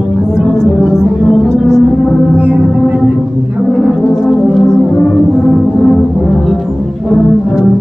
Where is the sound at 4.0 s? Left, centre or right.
Centre.